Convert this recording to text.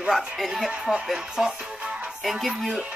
Rap and hip hop and pop, and give you